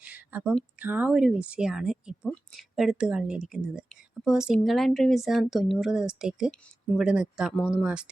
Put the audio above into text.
അപ്പം ആ ഒരു വിസയാണ് ഇപ്പം എടുത്തു കളഞ്ഞിരിക്കുന്നത്. അപ്പോൾ single entry visa 90 ദിവസത്തേക്ക് ഇവിടെ നിൽക്കാം, 3 മാസത്തേക്ക്.